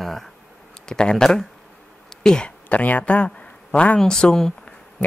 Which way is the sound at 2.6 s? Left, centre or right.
Left.